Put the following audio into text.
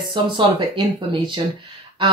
Some sort of information.